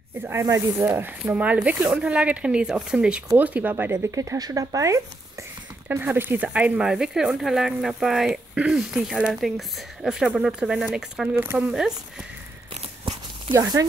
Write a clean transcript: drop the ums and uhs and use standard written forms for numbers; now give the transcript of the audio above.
Ist einmal diese normale Wickelunterlage drin, die ist auch ziemlich groß, die war bei der Wickeltasche dabei. Dann habe ich diese einmal Wickelunterlagen dabei, die ich allerdings öfter benutze, wenn da nichts dran gekommen ist. Ja, dann